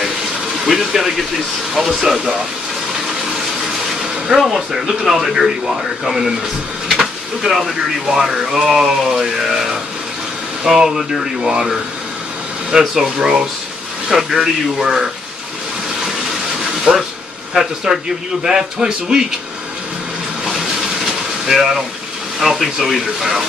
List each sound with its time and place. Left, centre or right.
0.7 s speech: centre
4.3 s speech: centre
12.7 s speech: centre
17.9 s a man's voice: centre
20.4 s vehicle: centre
22.4 s speech: centre